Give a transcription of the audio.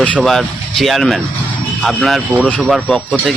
পৌরসভার চেয়ারম্যান, আপনার পৌরসভার পক্ষ থেকে।